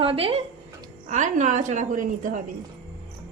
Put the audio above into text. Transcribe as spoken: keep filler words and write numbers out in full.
হবে আর নাড়াচাড়া করে নিতে হবে।